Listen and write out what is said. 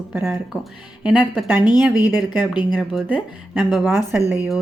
சூப்பராக இருக்கும். ஏன்னா இப்போ தனியாக வீடு இருக்குது அப்படிங்கிற போது நம்ம வாசல்லையோ